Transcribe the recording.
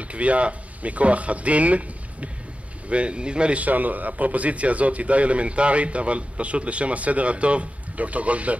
קביעה מכוח הדין, ונדמה לי שהפרופוזיציה הזאת היא די אלמנטרית, אבל פשוט לשם הסדר הטוב. דוקטור גולדברג.